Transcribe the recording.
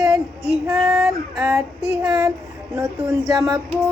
ইহান আর তিহান নতুন জামা।